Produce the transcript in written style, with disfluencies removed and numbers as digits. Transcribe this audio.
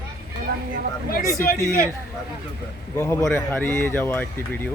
স্মৃতির গহ্বরে হারিয়ে যাওয়া একটি ভিডিও।